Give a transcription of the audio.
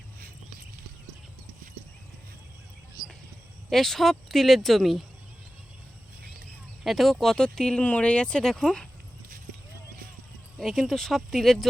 এ সব তিলের জমি। এ দেখো কত তিল মরে গেছে, দেখো। এ কিন্তু সব তিলের জমি।